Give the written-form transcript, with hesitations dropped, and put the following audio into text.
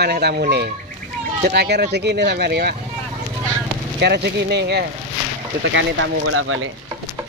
Maneh tamune. Cet akeh rezekine sampean iki, Pak. Akeh rezekine nggih. Ditekani tamu bolak-balik.